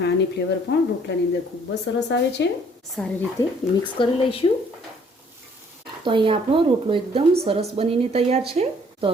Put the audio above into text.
આની ફ્લેવર પણ રોટલાની અંદર ખૂબ જ સરસ આવે છે. સારી રીતે મિક્સ કરી લઈશું. તો અહીંયા આપણો રોટલો એકદમ સરસ બનીને તૈયાર છે. તો